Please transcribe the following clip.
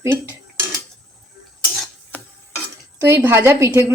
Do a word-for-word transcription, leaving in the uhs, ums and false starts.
পিঠ। তো এই ভাজা পিঠেগুলো।